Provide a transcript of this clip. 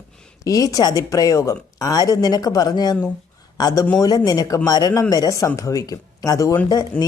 ഈ ചതിപ്രയോഗം ആര് നിനക്ക് പറഞ്ഞു തന്നു? അതുമൂലം നിനക്ക് മരണം വരെ സംഭവിക്കും. അതുകൊണ്ട് നീ